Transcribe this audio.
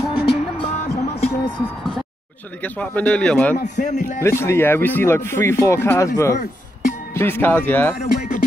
Actually, guess what happened earlier, man? Literally, yeah, we seen like 3-4 cars, bro. Police cars, yeah.